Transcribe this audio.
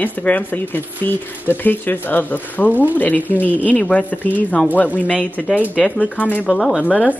Instagram so you can see the pictures of the food. And if you need any recipes on what we made today, definitely comment below and let us